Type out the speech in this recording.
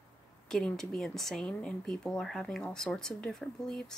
getting to be insane and people are having all sorts of different beliefs.